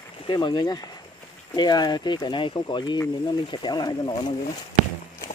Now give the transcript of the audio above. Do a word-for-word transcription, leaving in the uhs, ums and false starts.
Ok mọi người nhé. Thì cái cái này không có gì nên mình sẽ kéo lại cho nó mọi người nhé.